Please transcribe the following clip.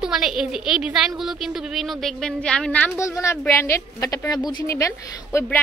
মানে এই যে এই ডিজাইনগুলো কিন্তু বিভিন্ন দেখবেন যে আমি নাম বলবো না ব্র্যান্ডেড, বাট আপনারা বুঝে নেবেন ওই।